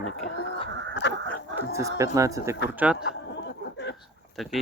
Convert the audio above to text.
Це з 15 курчат. Такий.